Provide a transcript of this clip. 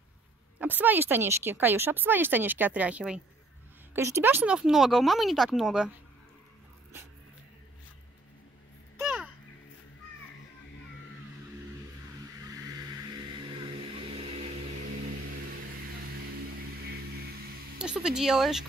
Об свои штанишки, Каюша, об свои штанишки отряхивай. Каюша, у тебя штанов много, у мамы не так много. Да. Ну что ты делаешь?